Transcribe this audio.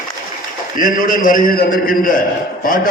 என்னுடன் வருகை தந்திருக்கின்ற.